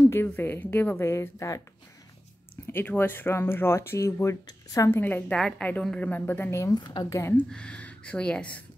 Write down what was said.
Giveaway that it was from Rochey Wood, something like that. I don't remember the name again. So yes.